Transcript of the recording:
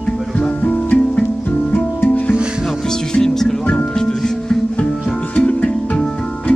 Ah, en plus tu filmes, salopard, moi je faisais.